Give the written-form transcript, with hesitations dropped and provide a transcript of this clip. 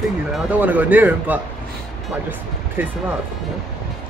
Thing, you know. I don't want to go near him, but I might just pace him out, you know.